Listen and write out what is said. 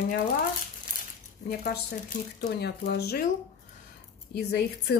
Поняла. Мне кажется, их никто не отложил из-за их цены.